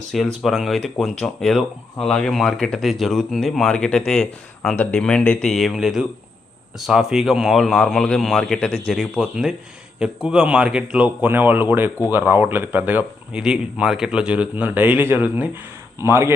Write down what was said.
Sales పరంగా అయితే కొంచెం ఏదో అలాగే మార్కెట్ అయితే జరుగుతుంది. మార్కెట్ అయితే అంత డిమాండ్ అయితే ఏం లేదు. సాఫీగా మామూలు నార్మల్గా మార్కెట్ అయితే జరిగిపోతుంది. ఎక్కువగా మార్కెట్లో కొనేవాళ్ళు కూడా ఎక్కువగా రావట్లేదు పెద్దగా. ఇది మార్కెట్లో జరుగుతుంది, డైలీ జరుగుతుంది మార్కెట్.